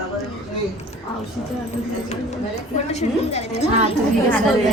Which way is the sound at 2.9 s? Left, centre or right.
Left.